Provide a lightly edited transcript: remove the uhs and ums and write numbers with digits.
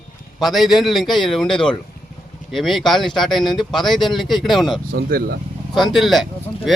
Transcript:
15 ఏళ్ళు ఇంకా ఈడ ఉండేది వాళ్ళు. ఏమి కాలనీ స్టార్ట్ అయింది, 15 ఏళ్ళు ఇంకా ఇక్కడే ఉన్నారు. సొంత ఇల్లా? సొంత ఇల్లే.